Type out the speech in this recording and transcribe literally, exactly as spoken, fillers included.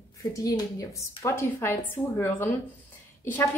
Für diejenigen, die auf Spotify zuhören. Ich habe